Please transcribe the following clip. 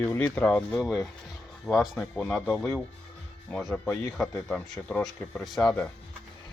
Пів літра одлили власнику на долив. Може поїхати там ще трошки присяде.